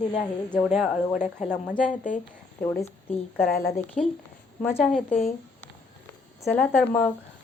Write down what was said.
आहे. जेवढ्या अळूवड्या खायला मजा येते तेवढीच ती करायला देखील मजा येते. चला तर मग.